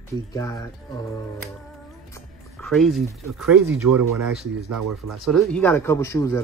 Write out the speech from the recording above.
He got a crazy Jordan 1 actually is not worth a lot. So he got a couple shoes that